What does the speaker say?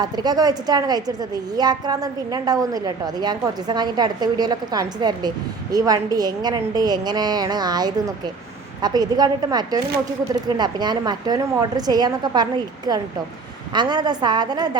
കത്രിക്കൊക്കെ വെച്ചിട്ടാണ് കഴിച്ചെടുത്തത്. ഈ ആക്രാന്തം പിന്നെ ഉണ്ടാവുമൊന്നുമില്ല കേട്ടോ. അത് ഞാൻ കുറച്ച് ദിവസം കഴിഞ്ഞിട്ട് അടുത്ത വീഡിയോയിലൊക്കെ കാണിച്ചു തരണ്ടേ ഈ വണ്ടി എങ്ങനെയുണ്ട്, എങ്ങനെയാണ് ആയതെന്നൊക്കെ. അപ്പോൾ ഇത് കണ്ടിട്ട് മറ്റോനും നോക്കി കുത്തിരിക്കുന്നുണ്ട്. അപ്പോൾ ഞാൻ മറ്റോനും ഓർഡർ ചെയ്യാന്നൊക്കെ പറഞ്ഞ് ഇരിക്കുകയാണ് കേട്ടോ. അങ്ങനെ സാധനം.